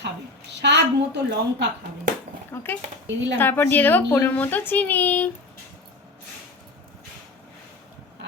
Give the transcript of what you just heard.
খাবে, স্বাদ মতো লঙ্কা খাবে। ওকে, দিয়ে দিলাম তারপর দিয়ে দেবো চিনি। পরিমাণ মতো চিনি।